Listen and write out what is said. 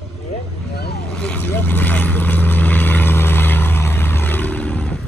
The engine room.